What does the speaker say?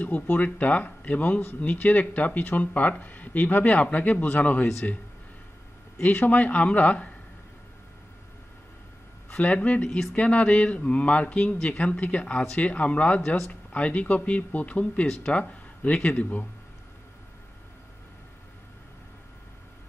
উপরেরটা এবং নিচের একটা পিছন পার্ট, এইভাবে আপনাকে বোঝানো হয়েছে। এই সময় আমরা ফ্ল্যাটবেড স্ক্যানারের মার্কিং যেখান থেকে আছে আমরা জাস্ট আইডি কপির প্রথম পেজটা রেখে দেব।